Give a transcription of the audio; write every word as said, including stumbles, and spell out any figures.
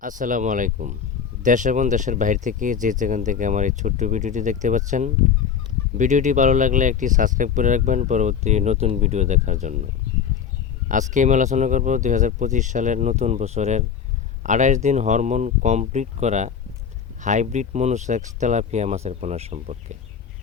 আসসালামু আলাইকুম। দেশ এবং দেশের বাইরে থেকে যে যেখান থেকে আমার এই ছোট্ট ভিডিওটি দেখতে পাচ্ছেন, ভিডিওটি ভালো লাগলে একটি সাবস্ক্রাইব করে রাখবেন পরবর্তী নতুন ভিডিও দেখার জন্য। আজকে আমি আলোচনা করব দুই হাজার পঁচিশ সালের নতুন বছরের আড়াইশ দিন হরমোন কমপ্লিট করা hybrid monosex tilapia মাছের পোনা সম্পর্কে।